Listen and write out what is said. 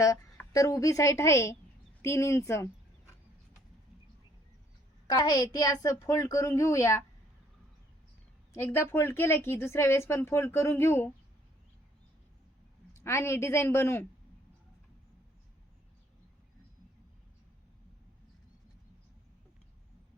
तर उभी साईड आहे 3 इंच काय आहे ते असं फोल्ड करून घेऊया. एकदा फोल्ड केलं की दुसऱ्या वेळेस पण फोल्ड करून घेऊ आणि डिझाईन बनवू.